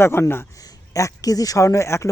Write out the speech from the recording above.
কন্যা। 1 কেজি স্বর্ণ 1।